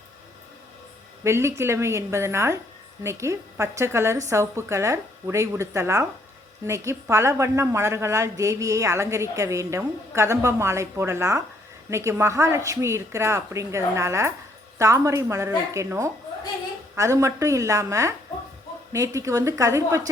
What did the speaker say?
வெள்ளிக்கிழமை என்பதனால் இன்னைக்கு பச்சை கலர், சிவப்பு கலர் உடை உடுத்தலாம். இன்னைக்கு பல வண்ண மலர்களால் தேவியை அலங்கரிக்க வேண்டும். கதம்ப மாலை போடலாம். இன்னைக்கு மகாலட்சுமி இருக்கிறா அப்படிங்கிறதுனால தாமரை மலர் வைக்கணும். அது மட்டும் இல்லாமல் நேற்றுக்கு வந்து கதிர்பச்சை.